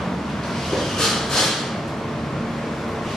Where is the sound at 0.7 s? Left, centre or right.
Centre.